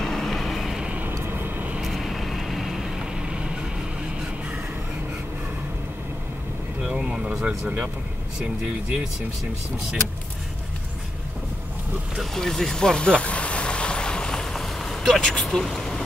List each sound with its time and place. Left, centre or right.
0.0 s vehicle: centre
0.7 s vehicle: centre
1.2 s vehicle: right
1.8 s vehicle: centre
6.8 s vehicle: centre
8.4 s speech: centre
12.2 s vehicle: centre
15.4 s speech: centre